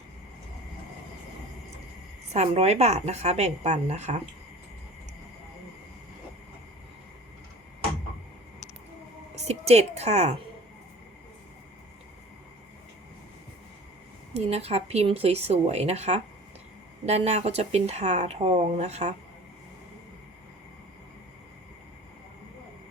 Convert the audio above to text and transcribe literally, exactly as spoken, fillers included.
สามร้อยบาทนะคะ แบ่งปันนะคะ สิบเจ็ดค่ะ นี่นะคะพิมพ์สวยๆนะคะ ด้านหน้าก็จะเป็นทาทองนะคะ